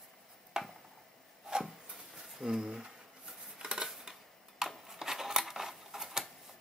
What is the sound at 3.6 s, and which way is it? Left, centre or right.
Dishes, centre.